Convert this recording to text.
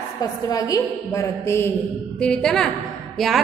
ಸ್ಪಷ್ಟವಾಗಿ ಬರುತ್ತೆ. ತಿಳಿತಲ್ಲ? ಯಾರು?